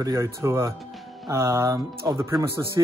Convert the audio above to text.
Video tour of the premises here.